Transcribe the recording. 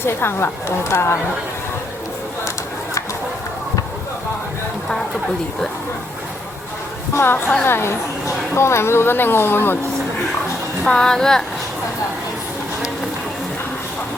ใช่ทางหลักตรงกลาง มีป้าสูบบุหรี่ด้วย มาข้างใน ตรงไหนไม่รู้แล้วเนี่ยงงไปหมด ปลาด้วย